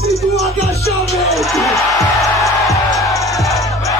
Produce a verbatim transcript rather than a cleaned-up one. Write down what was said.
Do agachamento.